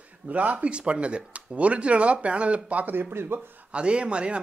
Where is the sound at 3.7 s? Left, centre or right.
Right.